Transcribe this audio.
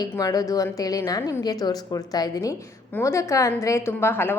ಹೇಗೆ ಮಾಡೋದು ಅಂತೇಳಿ ನಾನು ನಿಮಗೆ ತೋರಿಸ್ಕೊಡ್ತಾ ಇದ್ದೀನಿ. ಮೋದಕ ಅಂದರೆ ತುಂಬ ಹಲವಾರು.